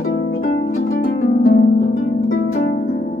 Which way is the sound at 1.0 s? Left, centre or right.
Left.